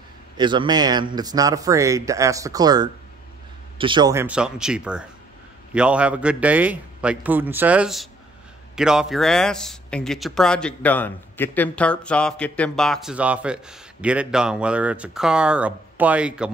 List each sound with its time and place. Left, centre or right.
0.4 s a man's voice: centre